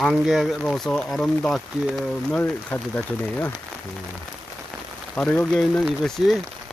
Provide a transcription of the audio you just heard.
안개로서 아름답김을 가져다 주네요. 바로 여기에 있는 이것이